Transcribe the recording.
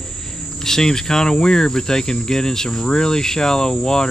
It seems kind of weird, but they can get in some really shallow water.